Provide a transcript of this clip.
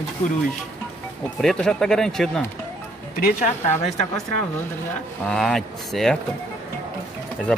De coruja. O preto já tá garantido, não? O preto já tá, mas tá quase travando, tá ligado? Ah, certo. Mas a